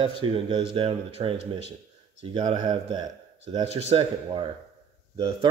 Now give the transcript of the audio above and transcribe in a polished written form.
F2 and goes down to the transmission. So you got to have that. So that's your second wire. The third